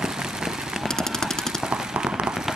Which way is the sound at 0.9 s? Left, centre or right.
Centre.